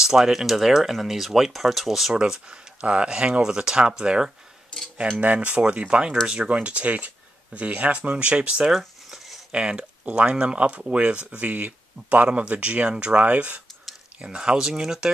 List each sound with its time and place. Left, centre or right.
0.0 s speech: centre
2.1 s speech: centre
5.2 s speech: right
8.7 s a sound: centre
9.5 s speech: right
14.2 s speech: centre